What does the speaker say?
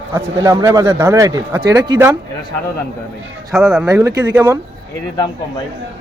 আচ্ছা, তাহলে আমরা এবার যাই ধানের আইটেম। আচ্ছা, এটা কি ধান? এটা সাদা ধান করে ভাই। সাদা ধান না? এগুলো কেজি কেমন? এর দাম কম ভাই।